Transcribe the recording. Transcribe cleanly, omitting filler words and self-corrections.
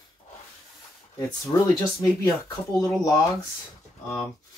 It's really just maybe a couple little logs.